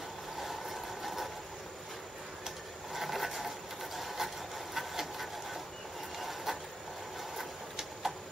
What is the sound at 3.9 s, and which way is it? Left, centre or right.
Sewing machine, centre.